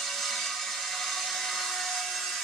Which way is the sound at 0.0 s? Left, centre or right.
Centre.